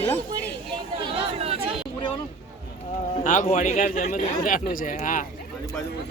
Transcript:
હા, બોડીગાર્ડ જેમ જ ઉભું રહેવાનું છે. હા.